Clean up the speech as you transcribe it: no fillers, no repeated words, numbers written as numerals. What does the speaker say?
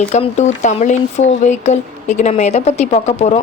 Welcome to Tamil Info Vehicle. இன்றைக்கி நம்ம எதை பற்றி பார்க்க போகிறோம்?